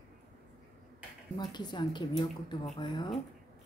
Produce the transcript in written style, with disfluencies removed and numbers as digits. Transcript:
목 막히지 않게 미역국도 먹어요.